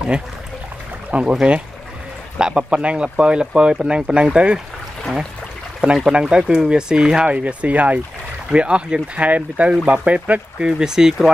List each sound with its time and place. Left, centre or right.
1.1 s speech: centre
6.0 s speech: centre
7.2 s speech: right
10.7 s speech: centre